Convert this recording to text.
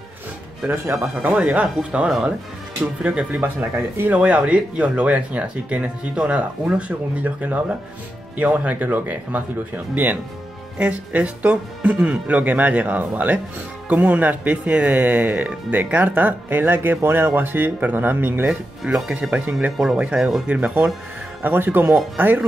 Pero eso ya pasó, acabo de llegar justo ahora, ¿vale? Es un frío que flipas en la calle. Y lo voy a abrir y os lo voy a enseñar. Así que necesito, nada, unos segundillos que lo abra y vamos a ver qué es lo que es, que me hace ilusión. Bien, es esto lo que me ha llegado, ¿vale? Como una especie de carta en la que pone algo así, perdonad mi inglés, los que sepáis inglés pues lo vais a deducir mejor. Algo así como: I